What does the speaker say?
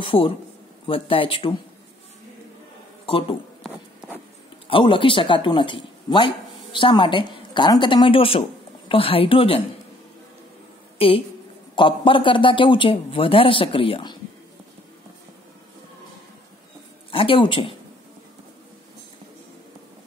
4 વત્તા H2. ખોટું, આવું લખી શકાતું નથી. વાય? શા માટે? કારણ કે તમે જોશો તો હાઇડ્રોજન એ કોપર કરતા કેવું છે? વધારે સક્રિય. આ કેવું છે?